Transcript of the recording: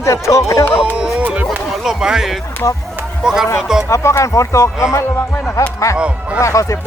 จะตก โอ้โห เลยเอาร่มมาให้อีก ป้องกันฝนตก เอาป้องกันฝนตก ระมัดระวังไว้นะครับ มา เพราะว่าเขาเสียบ